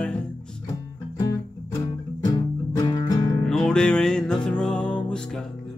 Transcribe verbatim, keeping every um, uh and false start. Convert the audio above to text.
No, there ain't nothing wrong with Scotland.